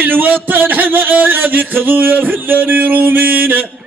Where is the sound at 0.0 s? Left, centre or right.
Right.